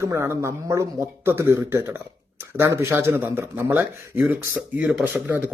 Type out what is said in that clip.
ാണ് നമ്മൾ മൊത്തത്തിൽ ഇറിറ്റേറ്റഡ് ആവും. ഇതാണ് പിശാചിന്റെ തന്ത്രം. നമ്മളെ ഈ ഒരു പ്രശ്നത്തിനകത്ത്.